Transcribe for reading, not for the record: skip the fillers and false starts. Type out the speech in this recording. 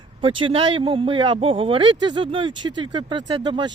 Починаємо ми або говорити з одною вчителькою про це домашнє.